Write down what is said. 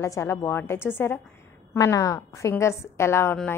చాలా బాగుంటాయి. చూసారా మన ఫింగర్స్ ఎలా ఉన్నాయి.